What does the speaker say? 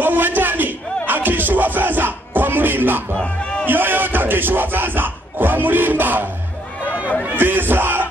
Uwanjani akishiwa fedha kwa Mlimba, yoyote akishiwa fedha kwa Mlimba. Visa.